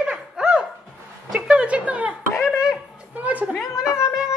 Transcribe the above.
ཅིག་བཏུང་ཅིག་བཏུང་ཡ། མེད་མེད། ཅིག་བཏུང་ང་ཆེ་ད། མེད་ངོ་ནས་ང་མེད་ང་